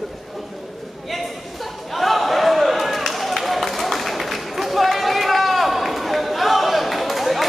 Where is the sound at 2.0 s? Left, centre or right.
Centre.